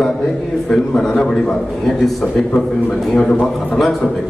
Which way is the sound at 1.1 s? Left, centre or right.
Centre.